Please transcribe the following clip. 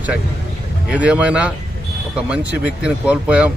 ఏదేమైనా ఒక మంచి వ్యక్తిని కోల్పోయాం.